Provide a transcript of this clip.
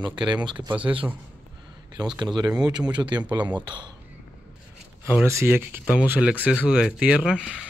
No queremos que pase eso. Queremos que nos dure mucho, mucho tiempo la moto. Ahora sí, ya que quitamos el exceso de tierra,